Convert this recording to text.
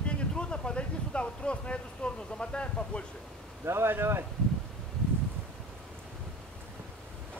Тебе не трудно? Подойди сюда, вот трос на эту сторону замотаем побольше. Давай, давай.